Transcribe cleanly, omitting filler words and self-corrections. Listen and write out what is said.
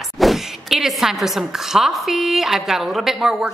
It is time for some coffee. I've got a little bit more work